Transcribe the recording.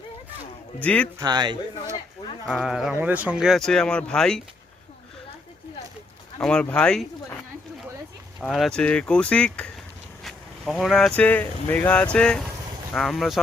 Jeet. High. আর আমাদের সঙ্গে আছে আমার ভাই, আর আছে কৌশিক, অহনা আছে, মেঘা আছে। আমরা সব।